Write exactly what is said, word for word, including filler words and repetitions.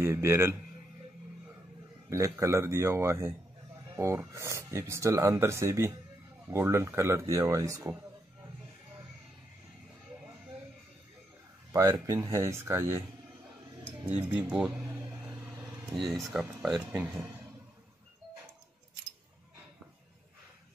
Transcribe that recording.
ये barrel black colour दिया हुआ है और ये पिस्टल अंदर से भी गोल्डन कलर दिया हुआ है इसको। फायर पिन है इसका, ये ये भी बहुत, ये इसका फायर पिन है।